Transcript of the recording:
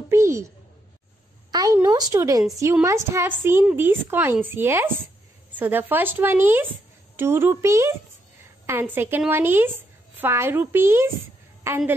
Rupee. I know students, you must have seen these coins, yes? So the first one is 2 rupees and second one is 5 rupees and the